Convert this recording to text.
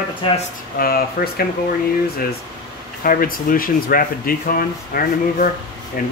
The test, first chemical we're going to use is Hybrid Solutions Rapidecon Iron Remover, and